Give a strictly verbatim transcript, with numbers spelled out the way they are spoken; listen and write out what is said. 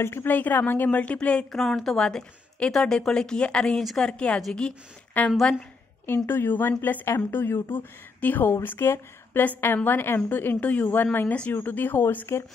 Multi پلائی کراواں گے۔ Multi پلائی crown توں بعد ایہہ تہاڈے کولے کی ہے، ارینج کر کے آ جائے گی m one into u one plus m two u two the whole square plus m one m two into u one minus u two the whole square.